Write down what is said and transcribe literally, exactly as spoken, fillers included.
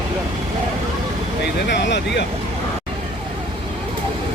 ഇതന്നെ ആളധികം.